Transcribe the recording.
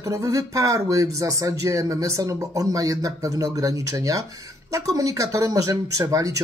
Wyparły w zasadzie MMS-a, no bo on ma jednak pewne ograniczenia. Na komunikatorem możemy przewalić.